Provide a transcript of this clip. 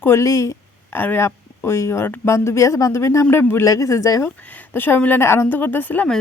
কলি আর ওই ওর বান্ধবী আছে, বান্ধবীর নামটা আমি ভুলে গেছি, যাই হোক। তো সবাই মিলে অনেক আনন্দ করতেছিলাম।